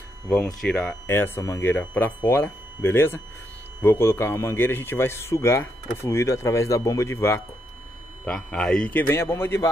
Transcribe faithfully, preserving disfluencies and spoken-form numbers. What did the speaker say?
Vamos tirar essa mangueira para fora, beleza? Vou colocar uma mangueira, a gente vai sugar o fluido através da bomba de vácuo, tá? Aí que vem a bomba de vácuo.